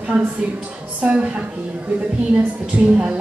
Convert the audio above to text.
Pantsuit, so happy, with the penis between her